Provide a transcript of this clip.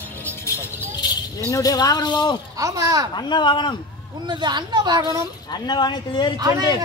என்னுடைய வாகனமோ? ஆமா, அன்ன வாகனம். உன்னது அன்ன வாகனம். அன்ன வாகனத்தில் ஏறி சென்று.